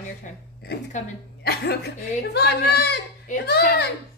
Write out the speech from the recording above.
Your turn. It's coming. It's coming. It's coming.